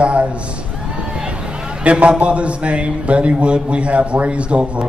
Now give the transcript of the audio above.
Guys, in my mother's name, Betty Wood, we have raised over